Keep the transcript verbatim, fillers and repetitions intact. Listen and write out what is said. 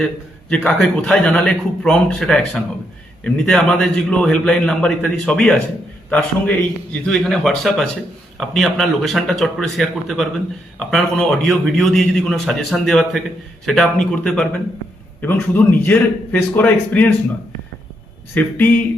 যে কাকে কোথায় জানালে খুব প্রম্পট সেটা অ্যাকশন হবে। এমনিতে আমাদের যেগুলো হেল্পলাইন নাম্বার ইত্যাদি সবই আছে, তার সঙ্গে এই যেহেতু এখানে হোয়াটসঅ্যাপ আছে, আপনি আপনার লোকেশনটা চট করে শেয়ার করতে পারবেন। আপনার কোনো অডিও ভিডিও দিয়ে যদি কোনো সাজেশন দেওয়ার থাকে, সেটা আপনি করতে পারবেন। এবং শুধু নিজের ফেস করা এক্সপিরিয়েন্স নয়, সেফটি।